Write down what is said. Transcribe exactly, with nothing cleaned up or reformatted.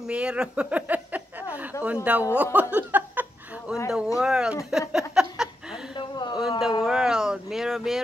Mirror. On the wall. On the world. On the wall. On the world. Mirror, mirror.